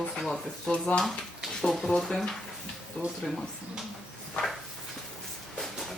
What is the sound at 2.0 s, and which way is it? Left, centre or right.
Speech, centre.